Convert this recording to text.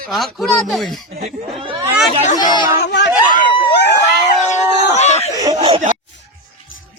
Kudo mui.